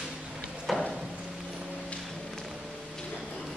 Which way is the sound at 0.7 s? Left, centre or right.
Centre.